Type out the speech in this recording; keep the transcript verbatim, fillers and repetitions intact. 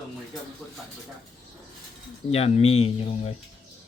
ส่งมือเจ้าเป็นคนไปบ่จัก ย่านมีอยู่ลุงเอ้ย